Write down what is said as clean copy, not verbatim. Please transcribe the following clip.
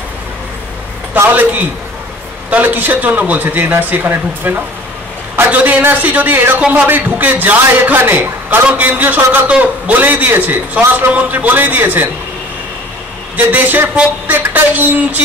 তাহলে কি, তাহলে কিসের জন্য বলছে যে এনআরসি এখানে ঢুকবে না? আর যদি এনআরসি যদি এরকম ভাবেই ঢুকে যায় এখানে, কারণ কেন্দ্রীয় সরকার তো বলেই দিয়েছে, স্বরাষ্ট্রমন্ত্রী বলেই দিয়েছেন যে দেশের প্রত্যেকটা ইঞ্চি।